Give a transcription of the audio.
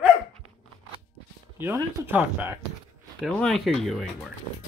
You don't have to talk back. They don't want to hear you anymore.